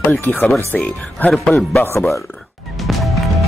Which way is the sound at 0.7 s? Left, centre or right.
Centre.